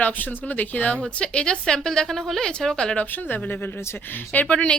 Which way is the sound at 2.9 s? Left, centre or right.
Left.